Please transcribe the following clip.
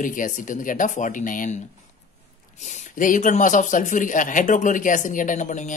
Acid வந்து கேட்டால் 49. இதே equivalent mass of sulphuric hydrochloric acid கேட்டால் என்ன பண்ணுவீங்க?